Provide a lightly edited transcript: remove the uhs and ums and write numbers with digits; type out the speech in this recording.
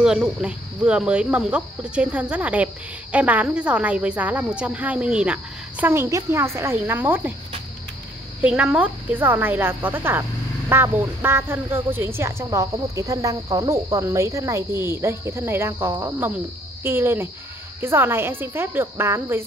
Vừa nụ này, vừa mới mầm gốc trên thân rất là đẹp. Em bán cái giò này với giá là 120.000 ạ. Sang hình tiếp theo sẽ là hình 51 này. Hình 51, cái giò này là có tất cả 3 thân cơ cô chú anh chị ạ. Trong đó có một cái thân đang có nụ, còn mấy thân này thì đây, cái thân này đang có mầm ki lên này. Cái giò này em xin phép được bán với